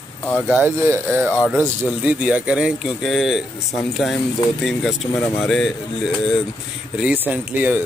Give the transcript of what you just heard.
Guys, orders जल्दी दिया करें क्योंकि समटाइम 2-3 कस्टमर हमारे रिसेंटली।